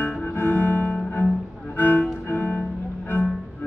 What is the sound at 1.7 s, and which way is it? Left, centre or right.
Music, left.